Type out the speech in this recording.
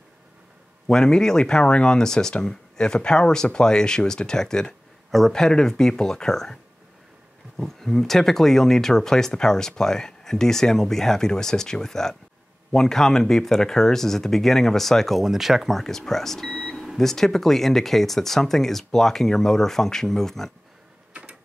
When immediately powering on the system, if a power supply issue is detected, a repetitive beep will occur. Typically, you'll need to replace the power supply, and DCM will be happy to assist you with that. One common beep that occurs is at the beginning of a cycle when the check mark is pressed. This typically indicates that something is blocking your motor function movement.